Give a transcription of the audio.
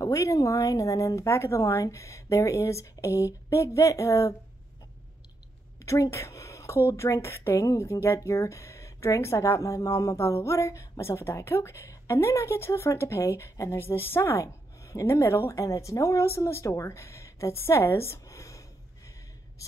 I wait in line, and then in the back of the line, there is a big cold drink thing. You can get your drinks. I got my mom a bottle of water, myself a Diet Coke, and then I get to the front to pay, and there's this sign in the middle, and it's nowhere else in the store, that says,